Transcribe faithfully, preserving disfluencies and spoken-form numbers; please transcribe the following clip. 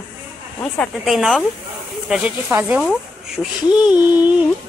um e setenta e nove pra gente fazer um xuxi.